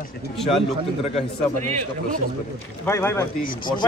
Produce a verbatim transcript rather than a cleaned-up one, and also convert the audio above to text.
विशाल लोकतंत्र का हिस्सा बने, उसका प्रोसेस बने, बहुत ही इम्पोर्टेंट।